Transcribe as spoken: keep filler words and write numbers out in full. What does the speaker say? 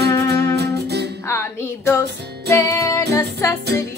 I need those bare necessities.